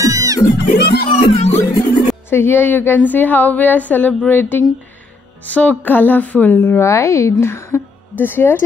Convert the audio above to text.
So here you can see how we are celebrating. So colorful, right? This year.